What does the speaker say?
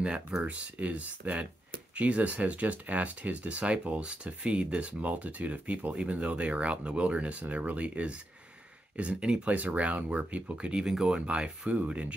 In that verse is that Jesus has just asked his disciples to feed this multitude of people, even though they are out in the wilderness and there really isn't any place around where people could even go and buy food. And